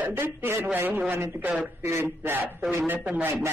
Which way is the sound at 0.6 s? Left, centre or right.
Right.